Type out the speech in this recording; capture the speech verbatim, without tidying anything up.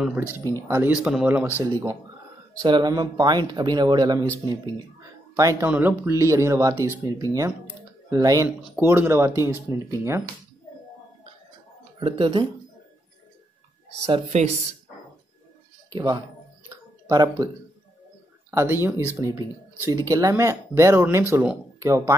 படிச்சிருப்பீங்க. அதில் use பண்ணும்போதெல்லாம் first எழுதிக்குவோம். So எல்லாமே பாயிண்ட் அப்படிங்கிற வேர்டு எல்லாமே யூஸ் பண்ணியிருப்பீங்க. பாயிண்ட் ஒன்றும் இல்லை, புள்ளி அப்படிங்கிற வார்த்தையை யூஸ் பண்ணியிருப்பீங்க. லைன் கோடுங்கிற வார்த்தையும் யூஸ் பண்ணியிருப்பீங்க. அடுத்தது சர்ஃபேஸ், ஓகேவா, பரப்பு, அதையும் யூஸ் பண்ணியிருப்பீங்க. ஸோ இதுக்கு எல்லாமே வேறு ஒரு நேம் சொல்லுவோம், ஓகேவா.